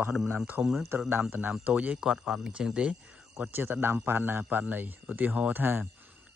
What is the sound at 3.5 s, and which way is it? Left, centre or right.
Speech, right.